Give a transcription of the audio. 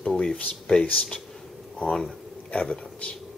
Beliefs based on evidence.